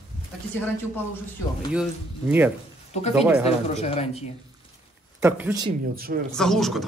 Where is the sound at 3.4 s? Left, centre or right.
Centre.